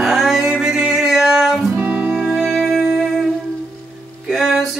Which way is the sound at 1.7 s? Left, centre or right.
Right.